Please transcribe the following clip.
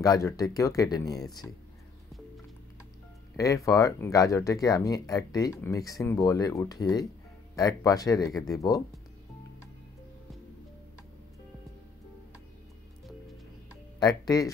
গাজরটিকেও কেটে নিয়েছি। এরপর গাজরটিকে আমি একটি মিক্সিং বোলে উঠিয়ে এক পাশে রেখে দিব। একটি